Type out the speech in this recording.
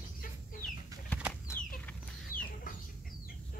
(no speech)